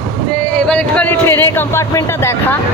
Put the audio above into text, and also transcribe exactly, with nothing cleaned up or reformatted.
যে এবার একটুখানি ট্রেনের কম্পার্টমেন্টটা দেখা।